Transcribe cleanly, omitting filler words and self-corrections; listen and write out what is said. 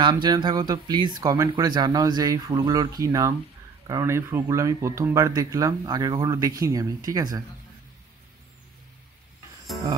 নাম জেনে থাকো তো প্লিজ কমেন্ট করে জানাও যে এই ফুলগুলোর কি নাম, কারণ এই ফুলগুলো আমি প্রথমবার দেখলাম, আগে কখনো দেখিনি আমি, ঠিক আছে।